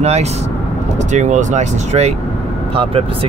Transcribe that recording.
Nice. Steering wheel is nice and straight. Popped up to